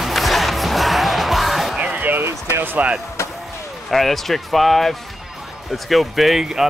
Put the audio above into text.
There we go, there's tail slide. All right, that's trick 5. Let's go big on